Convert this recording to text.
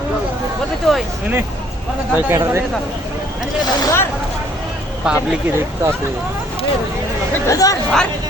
পাবলিকই দেখতে আছে।